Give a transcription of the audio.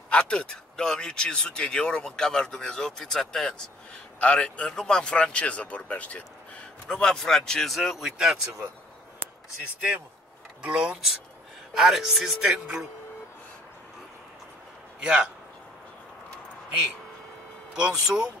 Atât. 2500 de euro, mâncava Dumnezeu, fiți atenți. Are, numai în franceză vorbește. Numai în franceză, uitați-vă. Sistem glonț, are sistem glonț. Ia. Ni. Consum.